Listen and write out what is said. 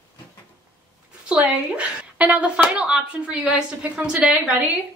Slay. And now the final option for you guys to pick from today, ready?